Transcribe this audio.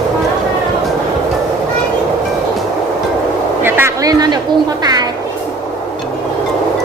อย่าตักเล่นนะ เดี๋ยวกุ้งเขาตาย